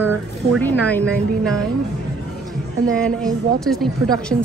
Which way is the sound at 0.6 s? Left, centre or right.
Centre.